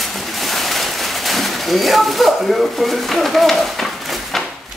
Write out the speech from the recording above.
Yep, I'm gonna put it to that.